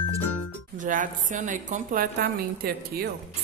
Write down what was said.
Já adicionei completamente aqui, ó.